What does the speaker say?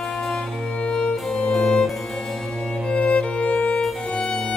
(no speech)